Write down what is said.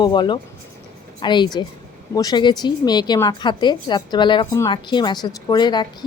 বলো। আর এই যে বসে গেছি মেয়েকে মাখাতে, রাত্রেবেলা এরকম মাখিয়ে ম্যাসাজ করে রাখি।